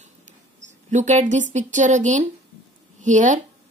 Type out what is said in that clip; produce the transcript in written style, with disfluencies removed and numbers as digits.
Look at this picture again. Here.